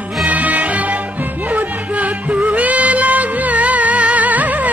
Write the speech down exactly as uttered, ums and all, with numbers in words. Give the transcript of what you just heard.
مدة طويلة.